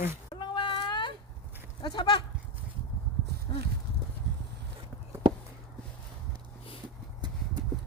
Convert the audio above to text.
얼른 와. 나 잡아.